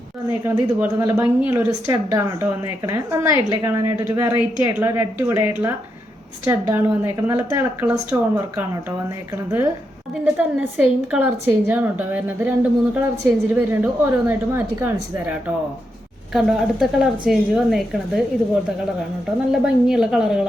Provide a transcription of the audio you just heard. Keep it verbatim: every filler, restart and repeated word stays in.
വന്നേക്കണത് ഇതുപോലത്തെ നല്ല ഭംഗിയുള്ള ഒരു സ്റ്റഡാണ് കേട്ടോ വന്നേക്കണേ. നന്നായിട്ടില്ലേ കാണാനായിട്ട്? ഒരു വെറൈറ്റി ആയിട്ടുള്ള ഒരു അടിപൊളിയായിട്ടുള്ള സ്റ്റഡാണ് വന്നേക്കണത്. നല്ല തിളക്കുള്ള സ്റ്റോൺ വർക്കാണ് കേട്ടോ വന്നേക്കണത്. അതിന്റെ തന്നെ same colour change ആണ് കേട്ടോ വരുന്നത്. രണ്ട് മൂന്ന് കളർ ചേഞ്ചിൽ വരുന്നുണ്ട്. ഓരോന്നായിട്ട് മാറ്റി കാണിച്ചു തരാം കേട്ടോ. കണ്ടോ, അടുത്ത കളർ ചേഞ്ച് വന്നേക്കണത് ഇതുപോലത്തെ കളറാണ് കേട്ടോ. നല്ല ഭംഗിയുള്ള കളറുകളാണ്.